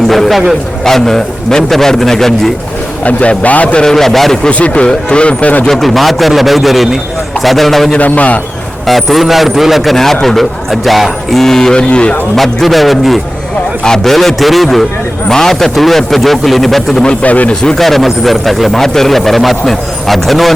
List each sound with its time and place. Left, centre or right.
0.1 s a sound: centre
0.9 s speech: centre
3.0 s speech: left
3.8 s speech: centre
4.4 s speech: left
5.6 s speech: centre
7.9 s speech: left
8.9 s speech: centre
12.4 s speech: centre
17.2 s speech: left
17.6 s speech: centre